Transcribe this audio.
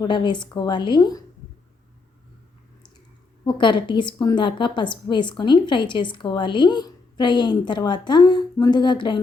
కూడా వేసుకోవాలి. ఒక అర టీ స్పూన్ దాకా పసుపు వేసుకొని ఫ్రై చేసుకోవాలి. ఫ్రై అయిన తర్వాత ముందుగా గ్రైండ్